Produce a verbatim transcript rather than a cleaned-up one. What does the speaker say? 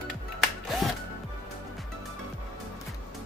(no speech)